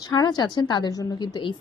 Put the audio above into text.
ছাড়া চাচ্ছেন তাদের জন্য কিন্তু এই।